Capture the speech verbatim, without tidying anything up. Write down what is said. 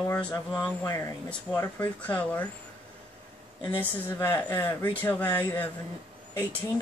Hours of long wearing. It's waterproof color. And this is about uh, retail value of eighteen.